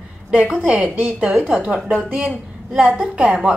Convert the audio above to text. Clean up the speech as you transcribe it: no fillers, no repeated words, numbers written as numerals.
Để có thể đi tới thỏa thuận đầu tiên là tất cả mọi.